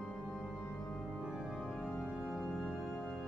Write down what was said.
(no speech)